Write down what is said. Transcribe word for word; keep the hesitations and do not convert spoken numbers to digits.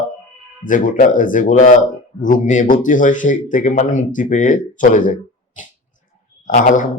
যেগুলা যেগুলা রোগ নিয়ে ভর্তি হয় সেই থেকে মানে মুক্তি পেয়ে চলে যায়। আলহামদুলিল্লাহ।